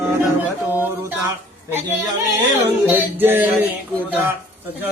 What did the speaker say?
ತೋರುತ ಹೆಜ್ಜೆಯ ಮೇಲೊಂದೆಜ್ಜೆಯ ನಿಕ್ಕುತ.